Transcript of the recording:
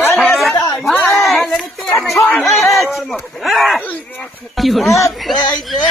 भाई।